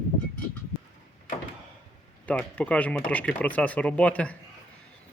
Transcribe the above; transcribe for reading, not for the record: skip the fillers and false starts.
Так, покажемо трошки процесу роботи.